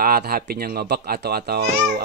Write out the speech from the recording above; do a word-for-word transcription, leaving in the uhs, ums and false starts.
H P-nya ngebug atau atau.